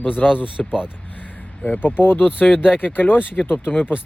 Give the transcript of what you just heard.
Зразу сипати. По поводу цієї деки колесики, тобто ми